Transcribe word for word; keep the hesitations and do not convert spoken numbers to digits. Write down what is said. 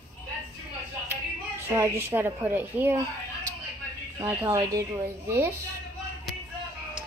So I just gotta put it here, like how I did with this.